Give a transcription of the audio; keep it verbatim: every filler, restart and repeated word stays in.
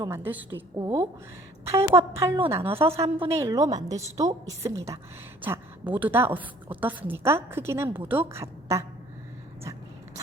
만들 수도 있고 팔과 팔로 나눠서 삼분의 일로 만들 수도 있습니다. 자, 모두 다 어떻습니까? 크기는 모두 같다. 자,